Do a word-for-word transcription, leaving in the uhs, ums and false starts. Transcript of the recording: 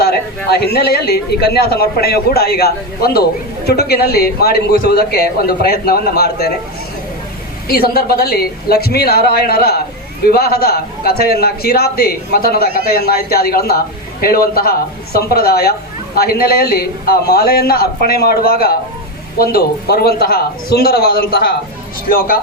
ಆ ಹಿನ್ನೆಲೆಯಲ್ಲಿ ಈ ಕನ್ಯಾ ಸಮರ್ಪಣೆಯು ಕೂಡ ಈಗ ಒಂದು ಚುಟುಕಿನಲ್ಲಿ ಮಾಡಿ ಮುಗಿಸುವುದಕ್ಕೆ ಒಂದು ಪ್ರಯತ್ನವನ್ನು ಮಾಡ್ತೇನೆ. ಈ ಸಂದರ್ಭದಲ್ಲಿ ಲಕ್ಷ್ಮೀನಾರಾಯಣರ ವಿವಾಹದ ಕಥೆಯನ್ನ, ಕ್ಷೀರಾಬ್ಧಿ ಮಥನದ ಕಥೆಯನ್ನ ಇತ್ಯಾದಿಗಳನ್ನ ಹೇಳುವಂತಹ ಸಂಪ್ರದಾಯ. ಆ ಹಿನ್ನೆಲೆಯಲ್ಲಿ ಆ ಮಾಲೆಯನ್ನ ಅರ್ಪಣೆ ಮಾಡುವಾಗ ಒಂದು ಬರುವಂತಹ ಸುಂದರವಾದಂತಹ ಶ್ಲೋಕ.